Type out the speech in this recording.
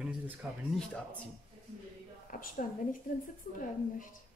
Können Sie das Kabel nicht abziehen. Absperren, wenn ich drin sitzen bleiben möchte.